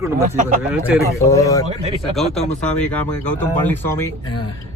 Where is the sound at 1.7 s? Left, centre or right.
Centre.